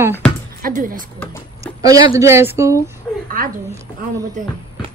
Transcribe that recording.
I do it at school. Oh, you have to do that at school? I do. I don't know about them.